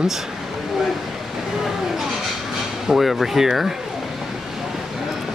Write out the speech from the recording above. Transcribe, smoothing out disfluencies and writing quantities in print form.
Way over here.